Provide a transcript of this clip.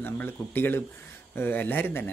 നമ്മൾ കുട്ടികളും എല്ലാവരും തന്നെ.